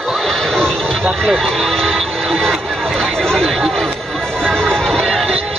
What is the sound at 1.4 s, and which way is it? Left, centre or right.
Vehicle, centre.